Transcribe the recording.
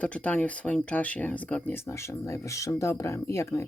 To czytanie w swoim czasie, zgodnie z naszym najwyższym dobrem i jak